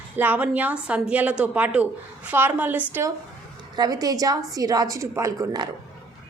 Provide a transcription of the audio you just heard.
లావణ్య, సంధ్యాలతో పాటు ఫార్మాలిస్ట్ రవితేజ, సి రాజులు పాల్గొన్నారు.